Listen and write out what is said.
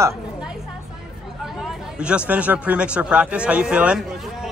We just finished our premixer practice. How you feeling?